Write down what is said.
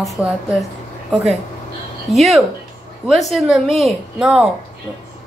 Awful at this. Okay. You! Listen to me. No.